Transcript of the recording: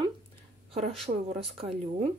Хорошо его раскалю.